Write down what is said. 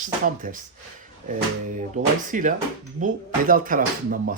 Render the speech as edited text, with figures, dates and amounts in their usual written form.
Tam ters. Dolayısıyla bu pedal tarafından.